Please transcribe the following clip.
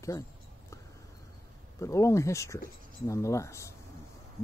UK. But a long history, nonetheless.